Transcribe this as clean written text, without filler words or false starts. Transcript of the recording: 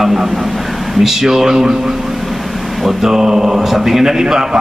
Misyon, although sa tingin ng iba,